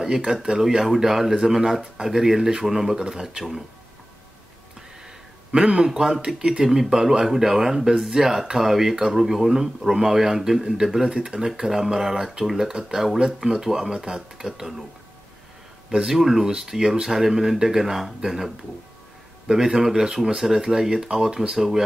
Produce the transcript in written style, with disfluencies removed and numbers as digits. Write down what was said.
የቀጠለው የአይሁዳውያን ለዘመናት አገር የለሽ ሆነው መቅረታቸው ነው። ምንም እንኳን ጥቂት የሚባሉ አይሁዳውያን በዚያ አካባቢ የቀሩ ቢሆንም፣ ሮማውያን ግን እንደ ብረት የጠነከረ አመራራቸውን ለቀጣዩ 200 ዓመታት ቀጠሉ። በዚህ ሁሉ ውስጥ ኢየሩሳሌምን እንደገና ገነቡ። በቤተ መቅደሱ መሠረት ላይ የጣዖት መሠዊያ።